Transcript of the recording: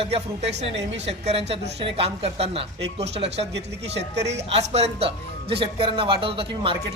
या फ्रुटेक्सने नेहमी शेतकऱ्यांच्या दृष्टीने काम करताना एक गोष्ट लक्षात घेतली की शेतकरी आजपर्यंत जे शेतकऱ्यांना वाटत होतं की मी मार्केट